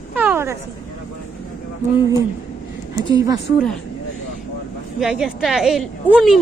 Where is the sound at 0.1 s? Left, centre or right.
Centre.